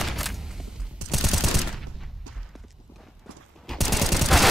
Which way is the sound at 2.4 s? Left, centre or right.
Centre.